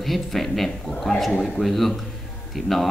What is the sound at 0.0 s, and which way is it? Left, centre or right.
Speech, centre.